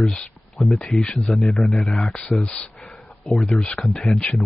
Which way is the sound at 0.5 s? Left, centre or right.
Centre.